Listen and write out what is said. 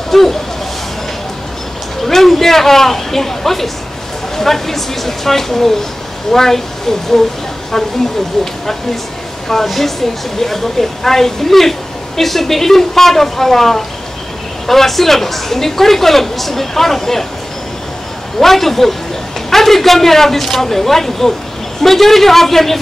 Two, when they are in office, at least we should try to know why to vote and whom to vote. At least these things should be advocated. I believe it should be even part of our syllabus. In the curriculum, it should be part of there. Why to vote? Every Gambian have this problem. Why to vote? Majority of them, if